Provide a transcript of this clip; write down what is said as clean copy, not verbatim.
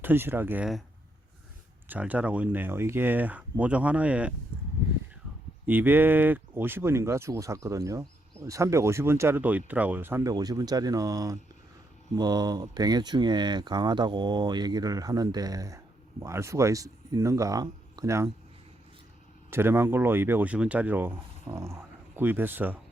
튼실하게 잘 자라고 있네요. 이게 모종 하나에 250원인가 주고 샀거든요. 350원짜리도 있더라고요. 350원짜리는 뭐 병해충에 강하다고 얘기를 하는데 뭐 알 수가 있는가? 그냥 저렴한 걸로 250원짜리로 구입했어.